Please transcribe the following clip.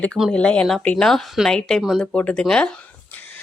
எடுக்க முடியல. ஏன்னா அப்படின்னா நைட் டைம் வந்து போட்டுதுங்க.